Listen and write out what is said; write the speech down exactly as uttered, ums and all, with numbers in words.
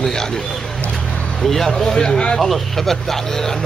يعني مئات السنين خلص ثبتنا عليه.